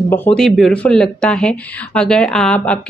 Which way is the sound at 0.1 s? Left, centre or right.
Centre.